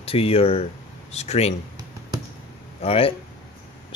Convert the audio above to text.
to your screen. All right.